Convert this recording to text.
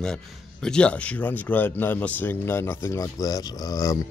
That. But yeah, she runs great, no missing, no nothing like that.